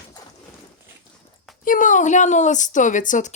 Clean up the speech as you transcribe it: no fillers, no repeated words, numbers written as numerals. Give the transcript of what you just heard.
І ми оглянули 100%